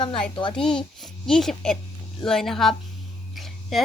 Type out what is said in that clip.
จำหน่ายตั๋วที่ 21 เลยนะครับ